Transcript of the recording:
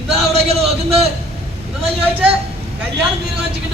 എന്താ അവിടെ ഇങ്ങനെ നോക്കുന്നത്? എന്താ ചോദിച്ചേ? കല്യാണം തീരുമാനിച്ചിട്ടുണ്ട്.